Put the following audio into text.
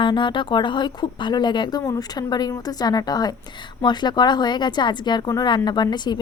চানাটা করা হয় খুব ভালো লাগে, একদম অনুষ্ঠান বাড়ির মতো চানাটা হয়। মশলা করা হয়ে গেছে, আজকে আর কোনো রান্না বান্না সেই।